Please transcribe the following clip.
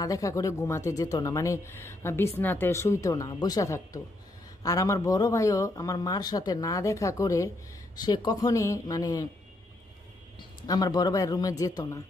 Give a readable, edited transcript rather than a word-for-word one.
দেখা করে ঘুমাতে যেত না, মানে বিছনাতে শুইতো না, বসে থাকতো। আর আমার বড় ভাইও আমার মার সাথে না দেখা করে সে কখনই মানে আমার বড় ভাইয়ের রুমে যেত না।